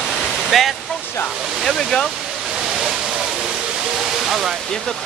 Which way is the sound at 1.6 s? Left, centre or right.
Centre.